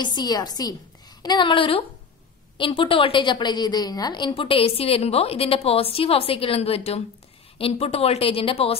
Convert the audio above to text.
ICRC. ഇനി നമ്മളൊരു input voltage apply ചെയ്ത് കഴിഞ്ഞാൽ ഇൻപുട്ട് AC വരുമ്പോൾ ഇതിന്റെ പോസിറ്റീവ് ഹാഫ് സൈക്കിളിൽ എന്ത് പറ്റും? ഇൻപുട്ട് വോൾട്ടേജിന്റെ